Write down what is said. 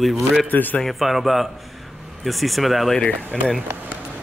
Ripped this thing at Final Bout. You'll see some of that later. And then